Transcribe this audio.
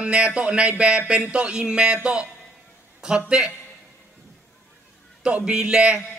แนโต๊ะนายแบ เป็นโต๊ะอิแม โต๊ะคอเตะ โต๊ะบีแล